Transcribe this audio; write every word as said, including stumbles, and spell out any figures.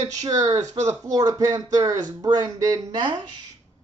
Signatures for the Florida Panthers, Brendan Nash.